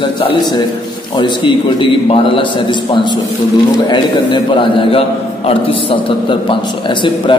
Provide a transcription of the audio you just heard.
40 है और इसकी इक्विटी की 12,37,500, तो दोनों को ऐड करने पर आ जाएगा 38,77,500। ऐसे।